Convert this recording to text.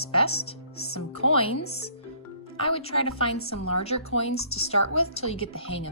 Best, some coins. I would try to find some larger coins to start with till you get the hang of